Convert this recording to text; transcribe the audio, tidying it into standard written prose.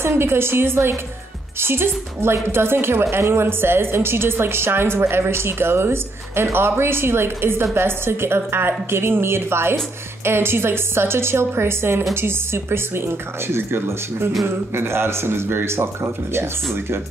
Because she's like, she just like doesn't care what anyone says, and she just like shines wherever she goes. And Aubrey, she like is the best at giving me advice, and she's like such a chill person, and she's super sweet and kind. She's a good listener. And Addison is very self-confident. Yes. She's really good.